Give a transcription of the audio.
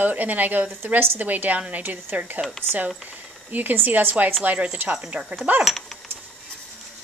And then I go the rest of the way down and I do the third coat. So you can see that's why it's lighter at the top and darker at the bottom.